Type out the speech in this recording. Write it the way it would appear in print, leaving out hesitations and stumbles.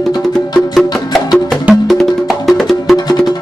(no speech)